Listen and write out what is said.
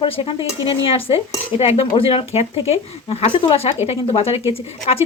সেখান থেকে কিনে নিয়ে আসছে। এটা একদম অরিজিনাল ক্ষেত থেকে হাতে তোলা শাক। এটা কিন্তু বাজারে কাঁচি।